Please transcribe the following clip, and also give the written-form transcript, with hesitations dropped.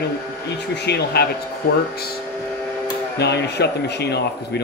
Each machine will have its quirks. Now I'm going to shut the machine off because we don't.